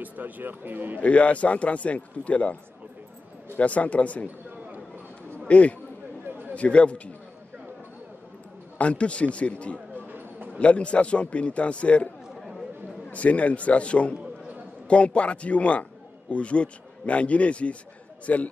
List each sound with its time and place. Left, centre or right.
0.0 s speech: right
1.0 s a man's voice: left
5.5 s a man's voice: left
6.2 s a sound: right
6.5 s speech: left
8.7 s speech: left
10.0 s a sound: right
10.6 s a man's voice: left
13.1 s a man's voice: left